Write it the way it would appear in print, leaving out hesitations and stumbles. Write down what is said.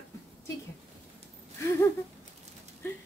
ठीक है।